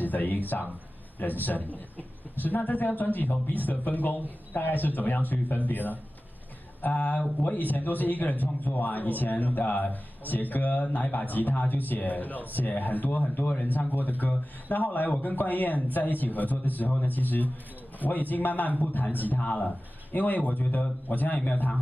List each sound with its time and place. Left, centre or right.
0.0 s a man's voice: left